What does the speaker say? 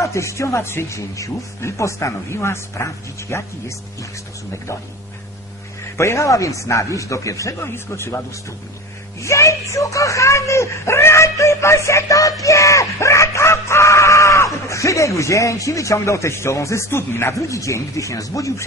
Teściowa trzech zięciów i postanowiła sprawdzić, jaki jest ich stosunek do niej. Pojechała więc na wieś do pierwszego i skoczyła do studni. Zięciu kochany, ratuj, bo się topię! Ratunku! Przybiegł zięć i wyciągnął teściową ze studni. Na drugi dzień, gdy się zbudził,